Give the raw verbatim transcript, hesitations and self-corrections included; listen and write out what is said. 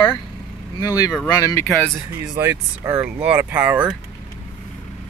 I'm gonna leave it running because these lights are a lot of power.